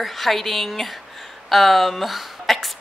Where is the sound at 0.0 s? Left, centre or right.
Centre.